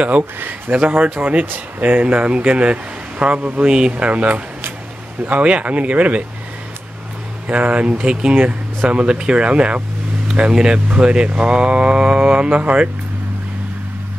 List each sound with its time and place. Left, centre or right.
0.4 s speech: right
0.7 s speech: right
3.6 s speech: right
4.0 s speech: right
7.4 s speech: right
7.9 s speech: right
10.5 s speech: centre
11.2 s speech: right
11.5 s speech: right